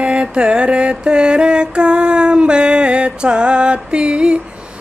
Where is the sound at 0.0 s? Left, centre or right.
Right.